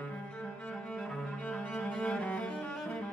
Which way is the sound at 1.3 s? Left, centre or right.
Left.